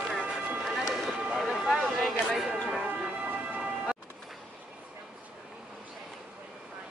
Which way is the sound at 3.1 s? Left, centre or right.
Right.